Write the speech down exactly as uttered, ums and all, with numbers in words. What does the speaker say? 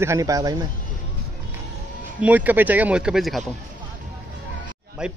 दिखा नहीं पाया भाई मैं। मोहित का पेज आएगा, मोहित का पेज दिखाता हूँ भाई।